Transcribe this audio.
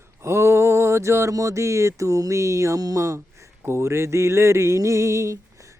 ও জন্ম দিয়ে তুমি আম্মা করে দিলে ঋণী।